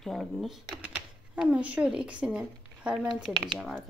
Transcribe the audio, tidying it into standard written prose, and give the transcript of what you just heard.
Gördünüz. Hemen şöyle ikisini ferment edeceğim arkadaşlar.